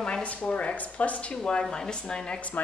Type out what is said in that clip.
Minus 4x plus 2y minus 9x.